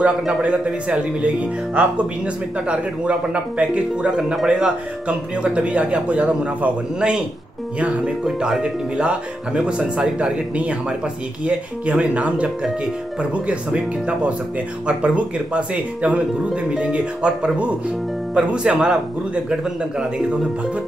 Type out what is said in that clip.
पूरा करना पड़ेगा तभी सैलरी मिलेगी। आपको बिजनेस में इतना टारगेट पूरा करना, पैकेज पूरा करना पड़ेगा कंपनियों का, तभी जाके आपको ज़्यादा मुनाफा होगा। नहीं, यहाँ हमें कोई टारगेट नहीं मिला, हमें कोई संसारिक टारगेट नहीं है। हमारे पास एक ही है कि हमें नाम जप करके प्रभु के समीप कितना पहुंच सकते हैं, और प्रभु कृपा से जब हमें गुरुदेव मिलेंगे और प्रभु से हमारा गुरुदेव गठबंधन करा देंगे तो हमें भगवत।